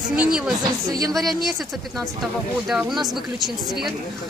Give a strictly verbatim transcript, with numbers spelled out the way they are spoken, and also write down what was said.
Сменилось с января месяца две тысячи пятнадцатого года. У нас выключен свет.